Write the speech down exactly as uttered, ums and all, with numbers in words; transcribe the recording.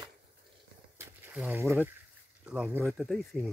A lavoura vai, a lavoura vai até em cima.